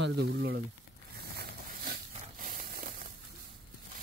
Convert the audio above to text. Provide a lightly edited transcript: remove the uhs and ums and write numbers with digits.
ಅದು ಹುಲ್ಲೊಳಗೆ.